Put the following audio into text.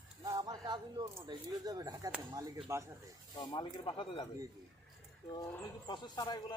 না, আমার কাজ হলো অন্যটা, এগুলো যাবে ঢাকাতে মালিকের বাসাতে। তো মালিকের বাসাতে যাবে? জি জি। তো উনি কি প্রসেস ছাড়া এগুলো?